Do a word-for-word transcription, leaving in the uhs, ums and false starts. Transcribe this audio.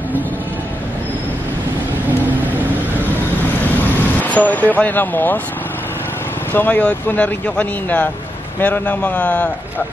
So ito yung kanilang mosque. So ngayon, kung narinig nyo kanina, meron ng mga uh,